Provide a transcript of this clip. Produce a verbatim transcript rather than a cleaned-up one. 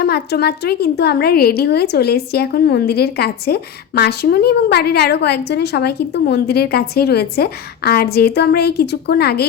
মাত্র মাত্রই কিন্তু আমরা রেডি হয়ে চলে এসেছি এখন মন্দিরের কাছে। মাসিমণি এবং বাড়ির আরও কয়েকজনের সবাই কিন্তু মন্দিরের কাছেই রয়েছে। আর যেহেতু আমরা এই কিছুক্ষণ আগেই